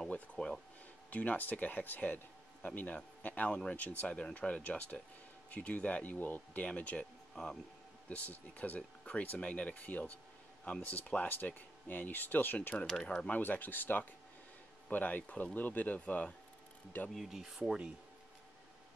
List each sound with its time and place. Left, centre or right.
0.0 s a sound: centre
1.1 s speech: left
3.4 s speech: centre
7.4 s speech: centre
8.1 s speech: left
12.7 s speech: centre
13.3 s speech: left
17.1 s speech: centre